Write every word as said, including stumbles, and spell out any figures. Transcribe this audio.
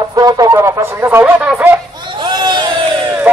男の歌詞、皆さん覚えてます？